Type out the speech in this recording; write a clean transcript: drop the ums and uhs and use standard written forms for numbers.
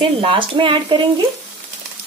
Last में add करेंगे।